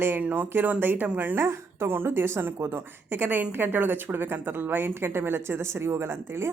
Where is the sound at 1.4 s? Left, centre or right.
Right.